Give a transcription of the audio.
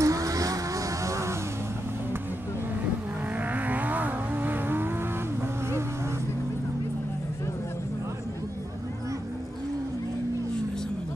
(no speech)